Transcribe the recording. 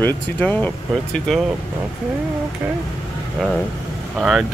Pretty dope, pretty dope. Okay, okay. All right. All right.